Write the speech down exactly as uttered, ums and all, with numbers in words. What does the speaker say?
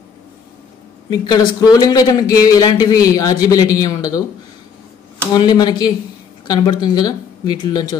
ఇక్కడ స్క్రోలింగ్లో అయితే మీకు ఎలాంటివి ఆర్జీబీ లైటింగ్ ఏమి ఉండదు, ఓన్లీ మనకి కనబడుతుంది కదా వీటిల్లోంచి.